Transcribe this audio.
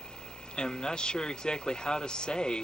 I'm not sure exactly how to say.